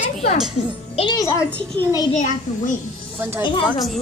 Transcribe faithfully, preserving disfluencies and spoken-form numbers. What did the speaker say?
It is articulated at the waist. Funtime Foxy.